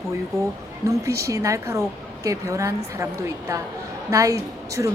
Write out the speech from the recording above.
보이고 눈빛이 날카롭게 변한 사람도 있다. 나이 주름.